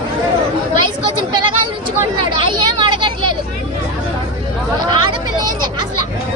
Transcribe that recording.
వయసుకు వచ్చిన పిల్లగాళ్ళు ఉంచుకుంటున్నాడు, అయ్యేం అడగట్లేదు. ఆడపిల్ల ఏం అసలు.